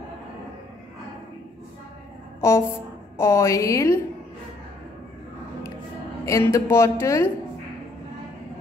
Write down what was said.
of oil in the bottle.